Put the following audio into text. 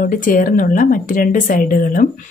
ചേർന്നുള്ള മറ്റ് രണ്ട് സൈഡുകളും.